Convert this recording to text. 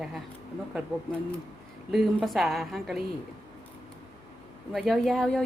ค่ะนกกระบบมันลืมภาษาฮังการี ว่ายาวๆ